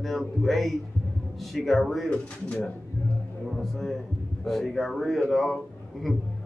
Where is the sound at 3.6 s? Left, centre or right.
Centre.